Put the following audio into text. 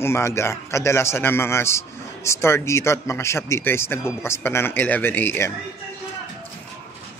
Umaga. Kadalasan ng mga store dito at mga shop dito is nagbubukas pa na ng 11 a.m.